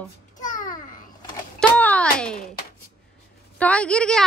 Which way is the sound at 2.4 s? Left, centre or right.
Left.